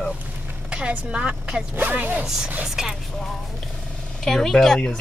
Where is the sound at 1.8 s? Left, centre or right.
Right.